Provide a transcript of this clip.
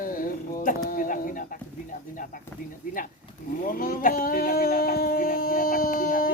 মন।